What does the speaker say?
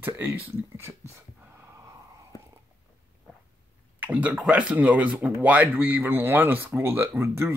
to Asian kids. The question, though, is why do we even want a school that would do